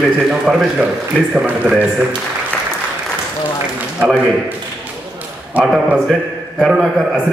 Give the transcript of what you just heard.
చేద్దాం. పరమేష్ గారు, please come to the dais. అలాగే ఆటా ప్రెసిడెంట్ కరుణాకర్.